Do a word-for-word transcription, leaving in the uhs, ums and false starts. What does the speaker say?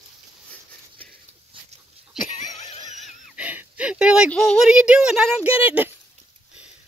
They're like, well, what are you doing? I don't get it.